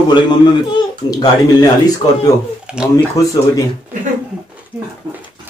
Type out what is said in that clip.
बोले मम्मी गाड़ी मिलने वाली स्कॉर्पियो, मम्मी खुश हो गई थी।